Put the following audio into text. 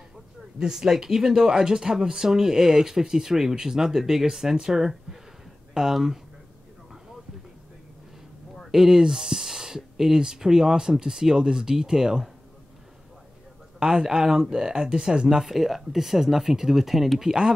This, like, even though I just have a Sony AX53, which is not the biggest sensor, it is pretty awesome to see all this detail. I don't. This has nothing. This has nothing to do with 1080p. I have.